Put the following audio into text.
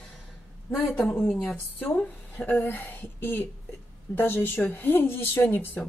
На этом у меня все. И даже еще не все.